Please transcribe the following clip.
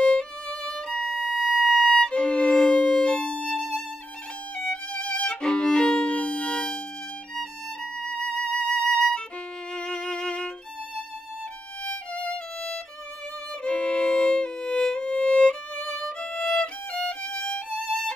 (no speech)